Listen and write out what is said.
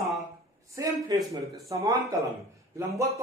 Same face में रहते, समान कला में, लंबवत।